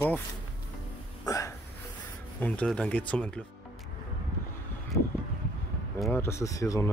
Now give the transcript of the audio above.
Drauf. Und dann geht's zum Entlüften. Ja, das ist hier so eine